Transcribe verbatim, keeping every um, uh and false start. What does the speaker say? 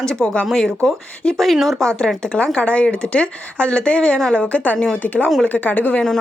காஞ்சு போகாமல் இருக்கும். இப்போ இன்னொரு பாத்திரம் எடுத்துக்கலாம். கடாயை எடுத்துகிட்டு அதில் தேவையான அளவுக்கு தண்ணி ஊற்றிக்கலாம். உங்களுக்கு கடுகு வேணும்னா.